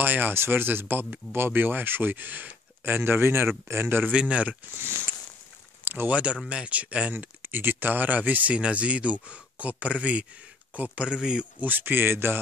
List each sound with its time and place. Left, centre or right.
0.0 s speech: right
2.8 s speech: right
4.1 s speech: right
4.7 s speech: right
5.9 s speech: right
6.5 s speech: right
7.4 s speech: right
11.1 s speech: centre
11.6 s speech: right